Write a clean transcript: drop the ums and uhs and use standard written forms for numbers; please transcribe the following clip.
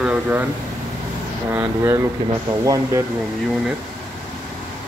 Grand, and we're looking at a one-bedroom unit.